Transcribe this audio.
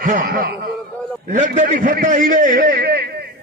ہاں۔ لڳدے دی فتح ہی وے۔